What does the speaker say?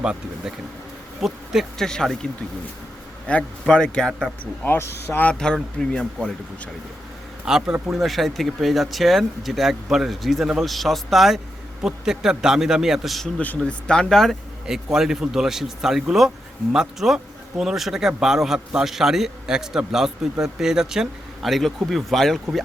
বাদ দিবেন। দেখেন প্রত্যেকটা শাড়ি কিন্তু ইউনিক, একবারে গ্যাটা ফুল, অসাধারণ premium quality full শাড়িগুলো আপনারা পূর্ণিমার শাড়ি থেকে পেয়ে যাচ্ছেন, যেটা একবারে রিজনেবল সস্তায়। প্রত্যেকটা দামি দামি এত সুন্দর সুন্দর স্ট্যান্ডার্ড এই কোয়ালিটি ফুল দোলা সিল্ক শাড়িগুলো মাত্র 1500 টাকায় 12 হাত plus sari, extra blouse piece পেয়ে যাচ্ছেন। আর এগুলো খুবই ভাইরাল, খুবই।